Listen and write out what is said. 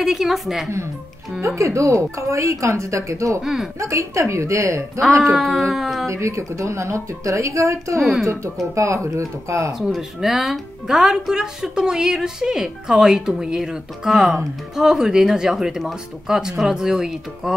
できますね。だけど可愛い感じだけど、なんかインタビューでどんな曲、デビュー曲どんなのって言ったら、意外とちょっとこうパワフルとか。そうですね。ガールクラッシュとも言えるし、可愛いとも言えるとか、パワフルでエナジー溢れてますとか、力強いとか。